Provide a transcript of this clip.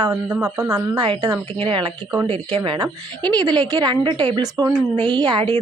ആവുന്നതും. അപ്പോൾ നന്നായിട്ട് നമുക്കിങ്ങനെ ഇളക്കിക്കൊണ്ടിരിക്കുകയും വേണം. ഇനി ഇതിലേക്ക് 2 ടേബിൾ സ്പൂൺ നെയ്യ് ആഡ് ചെയ്ത്.